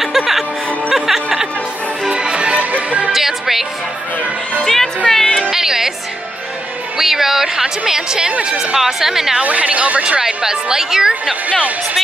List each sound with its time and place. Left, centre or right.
0.0 s music: centre
2.0 s music: right
2.6 s music: right
3.1 s music: centre
4.6 s music: centre
5.5 s music: centre
7.0 s a woman's voice: centre
9.4 s speech: right
10.2 s a woman's voice: centre